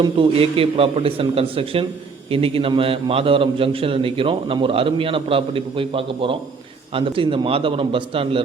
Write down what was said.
To AK Properties and Construction. இன்றைக்கி நம்ம மாதவரம் ஜங்ஷனில் நிற்கிறோம். நம்ம ஒரு அருமையான ப்ராப்பர்ட்டி இப்போ போய் பார்க்க போகிறோம். இந்த மாதவரம் பஸ் ஸ்டாண்டில்.